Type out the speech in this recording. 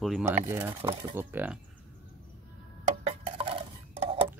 Aja ya kalau cukup ya.